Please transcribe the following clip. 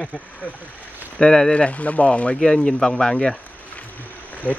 Đây này, đây này, nó bò ngoài kia nhìn vàng vàng kìa. Để.